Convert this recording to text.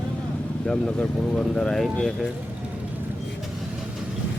Jamnagar Porbandar highway છે.